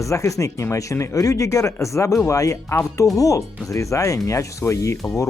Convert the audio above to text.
Захисник Німеччини Рюдігер забиває автогол, зрізає м'яч в свої ворота.